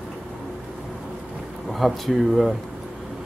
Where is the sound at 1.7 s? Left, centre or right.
Centre.